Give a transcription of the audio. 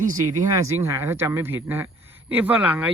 ที่ 4 ที่ 5 สิงหาถ้าจำไม่ผิดนะฮะนี่ฝรั่งอา